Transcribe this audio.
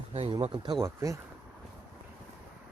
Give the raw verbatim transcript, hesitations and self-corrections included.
한 요만큼 타고 왔고요.